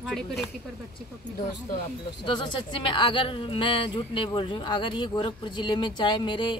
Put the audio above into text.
पर रेती पर बच्चे को अपने दोस्तों आप लोग दोस्तों सच्ची में अगर मैं झूठ नहीं बोल रही हूँ, अगर ये गोरखपुर जिले में चाहे मेरे।